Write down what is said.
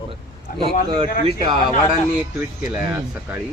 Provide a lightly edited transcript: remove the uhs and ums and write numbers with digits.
एक ट्विट, आव्हाडांनी एक ट्विट केलाय आज सकाळी.